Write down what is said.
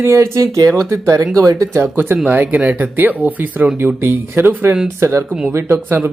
ശനിയാഴ്ചയും കേരളത്തിൽ തരംഗമായിട്ട് Chackochan നായകനായിട്ടെത്തിയ Officer on Duty. Hello friends, എല്ലാവർക്കും movie talks and.